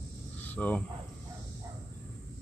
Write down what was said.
So.